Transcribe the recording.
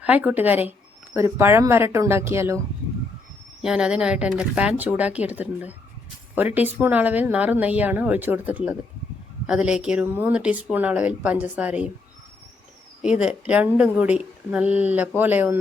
Hi കൂട്ടുകാരെ, ഒരു പഴം വരട്ടുണ്ടാക്കിയാലോ? ഞാൻ അതിനായിട്ട് എന്റെ പാൻ ചൂടാക്കി എടുത്തിട്ടുണ്ട്. 1 ടീസ്പൂൺ അളവിൽ നറു നെയ്യാണ് ഒഴിച്ചു കൊടുത്തിട്ടുള്ളത്. അതിലേക്ക് ഒരു 3 ടീസ്പൂൺ അളവിൽ പഞ്ചസാരയും. ഇത് രണ്ടും കൂടി നല്ല പോലെ ഒന്ന്